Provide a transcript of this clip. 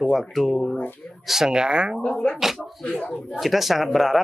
Waktu senggang, kita sangat berharap.